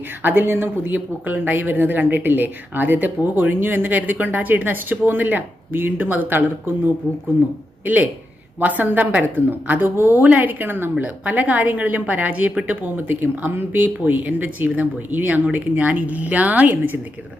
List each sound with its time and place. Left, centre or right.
0.2 s speech: right
8.5 s a woman's voice: right